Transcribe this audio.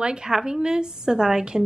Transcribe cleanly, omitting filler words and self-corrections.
Like having this so that I can